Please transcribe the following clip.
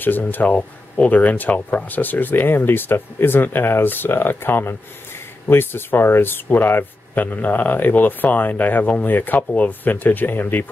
As Intel, older Intel processors. The AMD stuff isn't as common, at least as far as what I've been able to find. I have only a couple of vintage AMD.